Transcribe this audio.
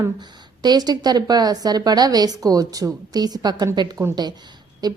టేస్ట్కి సరిపడా వేసుకోవచ్చు తీసి పక్కన పెట్టుకుంటే.